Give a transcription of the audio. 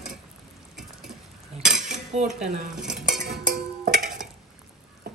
போட்டேனா.